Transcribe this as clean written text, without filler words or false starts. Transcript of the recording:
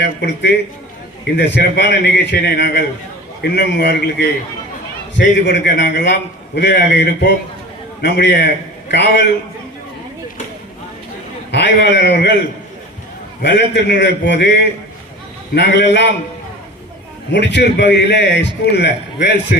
கொடுத்து இந்த சிறப்பான நிகழ்ச்சியினை நாங்கள் இன்னும் அவர்களுக்கு செய்து கொடுக்க நாங்கள்லாம் உதவியாக இருப்போம். நம்முடைய காவல் ஆய்வாளர் அவர்கள் வெள்ளத்தினுடைய போது நாங்கள் எல்லாம் முடிச்சூர் பகுதியிலே ஸ்கூலில் வேல்ஸு.